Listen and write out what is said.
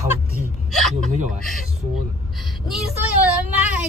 好低，有没有啊？说的。你说有人卖。